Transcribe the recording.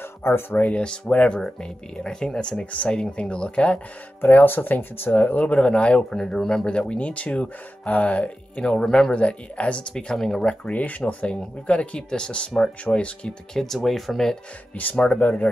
arthritis, whatever it may be. And I think that's an exciting thing to look at. But I also think it's a little bit of an eye-opener to remember that we need to, remember that as it's becoming a recreational thing, we've got to keep this a smart choice, keep the kids away from it, be smart about it.